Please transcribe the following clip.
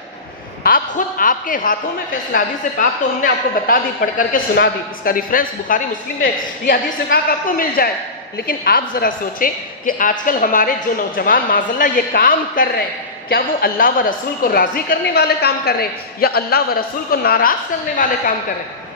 आप खुद आपके हाथों में फैसला, हदीस पाक तो हमने आपको बता दी, पढ़ करके सुना दी, इसका रेफरेंस बुखारी मुस्लिम में ये हदीस पाक आपको मिल जाए। लेकिन आप जरा सोचें कि आजकल हमारे जो नौजवान माज़अल्लाह ये काम कर रहे हैं, क्या वो अल्लाह व रसूल को राजी करने वाले काम कर रहे हैं या अल्लाह व रसूल को नाराज करने वाले काम कर रहे हैं?